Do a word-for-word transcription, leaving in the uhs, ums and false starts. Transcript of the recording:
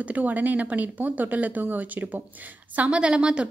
கொடுத்துட்டு உடனே என்ன பண்ணியிருப்போம், தொட்டிலில் தூங்க வச்சுருப்போம். சமதளமாக தொட்டில்.